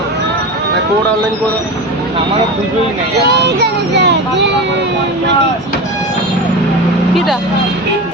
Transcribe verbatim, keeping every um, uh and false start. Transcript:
Code online করে। আমারও খুচরোই নেই। কিটা?